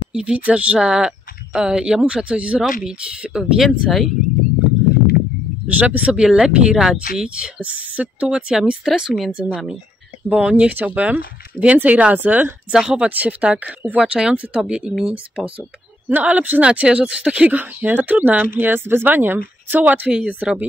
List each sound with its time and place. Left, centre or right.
0.1 s speech: centre
0.7 s speech: centre
2.8 s speech: centre
5.8 s speech: right
6.2 s speech: centre
8.8 s speech: centre
9.3 s speech: centre; by 12.5 s right
12.7 s speech: centre
13.1 s speech: right
14.6 s speech: centre
16.1 s speech: right
17.5 s speech: right
20.1 s speech: centre